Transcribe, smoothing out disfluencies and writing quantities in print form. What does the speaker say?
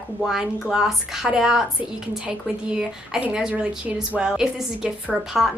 Wine glass cutouts that you can take with you. I think those are really cute as well. If this is a gift for a partner,